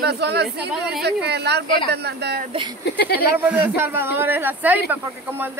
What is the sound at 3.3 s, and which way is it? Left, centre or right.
A man's voice, centre.